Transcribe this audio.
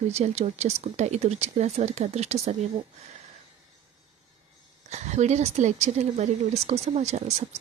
విజయాలు చోటు చేసుకుంటాయి. ఇది వృశ్చిక రాశి వారికి అదృష్ట సమయము. వీడియో నచ్చితే లైక్ చేయండి. మరిన్ని వీడియోస్ కోసం మా ఛానల్ సబ్స్క్రైబ్.